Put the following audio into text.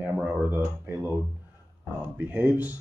Camera or the payload behaves.